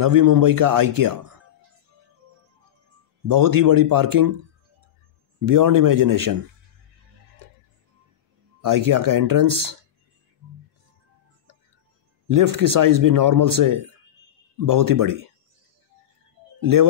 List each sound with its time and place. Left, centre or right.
0.0 s speech: right
3.3 s speech: right
5.4 s speech: right
8.5 s speech: right
12.3 s speech: right
16.5 s music: right